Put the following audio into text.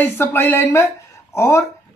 इस supply line में, और।